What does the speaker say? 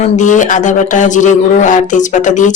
দিয়ে আদা বাটা, জিরে গুঁড়ো আর তেজপাতা দিয়ে।